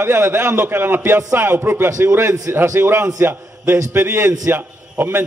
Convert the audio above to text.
De cando che l'ant piatzadu propriu sa segurantzia de esperientzia comente.